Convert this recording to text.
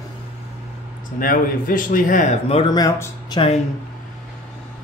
So now we officially have motor mounts, chain,